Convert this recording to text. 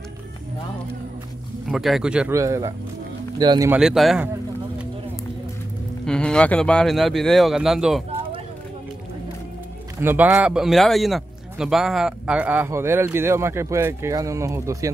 Porque se escucha el ruido de la animalita esa. Más que nos van a arruinar el video ganando. Nos van a... Mira, Bellina, nos van a joder el video más que puede que gane unos 200.